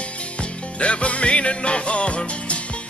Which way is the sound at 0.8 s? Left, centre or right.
Left.